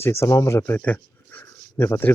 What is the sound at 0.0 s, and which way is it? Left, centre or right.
Speech, left.